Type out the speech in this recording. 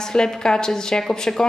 Z chlebka, czy jako przekąska.